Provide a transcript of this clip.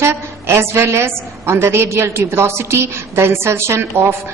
As well as on the radial tuberosity, the insertion of